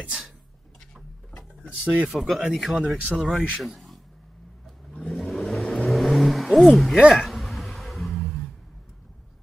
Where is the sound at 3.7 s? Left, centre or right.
Centre.